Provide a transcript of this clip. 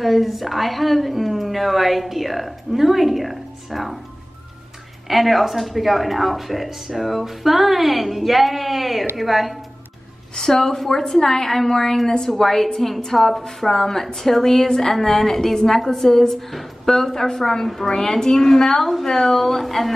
Because I have no idea. No idea, so. And I also have to pick out an outfit, so fun, yay! Okay, bye. So for tonight, I'm wearing this white tank top from Tilly's, and then these necklaces, both are from Brandy Melville, and